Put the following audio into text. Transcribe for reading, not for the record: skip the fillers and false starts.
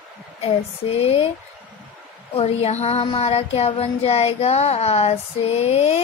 ऐसे। और यहाँ हमारा क्या बन जाएगा? आ से।